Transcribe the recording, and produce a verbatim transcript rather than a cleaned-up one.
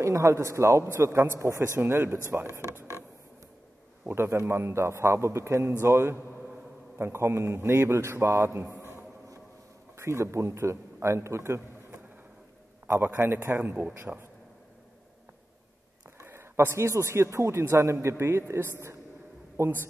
Inhalt des Glaubens wird ganz professionell bezweifelt. Oder wenn man da Farbe bekennen soll, dann kommen Nebelschwaden, viele bunte Eindrücke, aber keine Kernbotschaft. Was Jesus hier tut in seinem Gebet ist, uns